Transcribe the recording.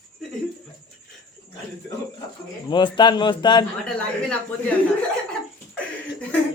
মোস্তান মোস্তান। ওটা লাগবে না, পড়তে হবে না।